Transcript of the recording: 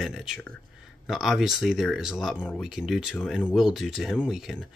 Miniature. Now, obviously, there is a lot more we can do to him and will do to him. We can